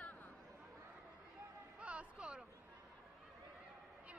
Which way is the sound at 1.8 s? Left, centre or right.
Centre.